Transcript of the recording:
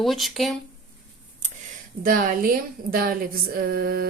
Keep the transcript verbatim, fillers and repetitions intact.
Точки. Далі, далі.